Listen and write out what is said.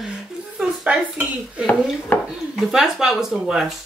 This is so spicy. The first bite was the worst.